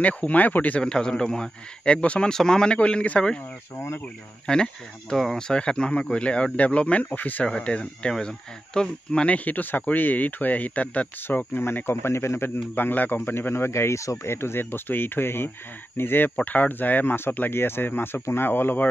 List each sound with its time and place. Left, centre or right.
0.0 s speech: left
0.8 s a man's voice: centre
3.7 s speech: left
4.5 s a man's voice: centre
5.1 s speech: centre
5.5 s speech: centre
7.4 s a man's voice: centre
11.2 s speech: left
12.7 s speech: left
14.3 s speech: left